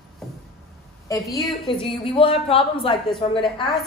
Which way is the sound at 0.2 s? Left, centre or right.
Centre.